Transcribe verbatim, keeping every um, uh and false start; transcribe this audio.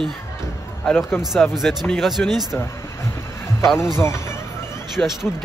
Alors comme ça, vous êtes immigrationniste? Parlons-en. Je suis à Stuttgart.